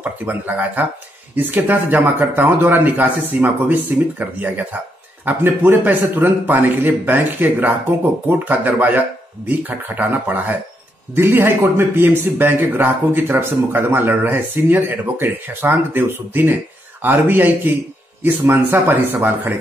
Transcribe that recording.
प्रतिबंध लगाया था। इसके तहत जमाकर्ताओं द्वारा निकासी सीमा को भी सीमित कर दिया गया था। अपने पूरे पैसे तुरंत पाने के लिए बैंक के ग्राहकों को कोर्ट का दरवाजा भी खटखटाना पड़ा है। दिल्ली हाईकोर्ट में पीएमसी बैंक के ग्राहकों की तरफ से मुकदमा लड़ रहे सीनियर एडवोकेट शशांक देव सुद्धी ने आरबीआई की इस मंशा पर ही सवाल खड़े।